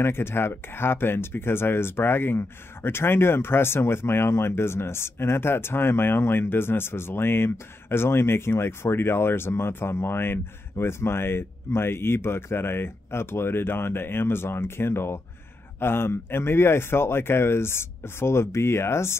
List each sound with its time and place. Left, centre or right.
0.0 s speech: left